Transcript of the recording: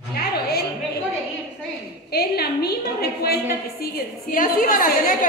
Claro, es la misma respuesta que sigue diciendo. Y así van a tener que